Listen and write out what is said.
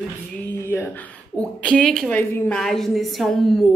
Dia. O que que vai vir mais nesse almoço?